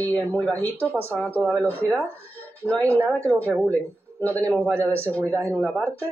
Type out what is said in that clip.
Es muy bajito, pasan a toda velocidad, no hay nada que los regule. No tenemos vallas de seguridad en una parte.